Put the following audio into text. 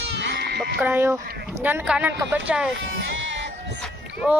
બકરાયો, નનકા નનકા બચ્ચા હે. ઓ.